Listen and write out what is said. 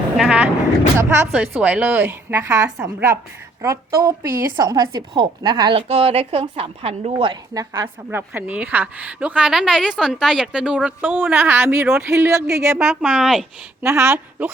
นะคะ สภาพสวยๆเลยนะคะสำหรับรถตู้ปี 2016 นะคะ แล้วก็ได้เครื่อง 3,000 ด้วยนะคะสำหรับคันนี้ค่ะ ลูกค้าท่านใดที่สนใจอยากจะดูรถตู้นะคะ มีรถให้เลือกเยอะแยะมากมายนะคะลูก